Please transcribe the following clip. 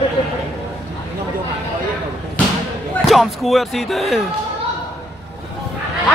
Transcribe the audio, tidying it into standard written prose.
ចំស្គួយអត់ស៊ីទេ។